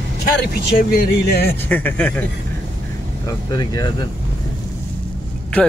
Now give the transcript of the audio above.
Kerpiç evleriyle. Tavukları geldin.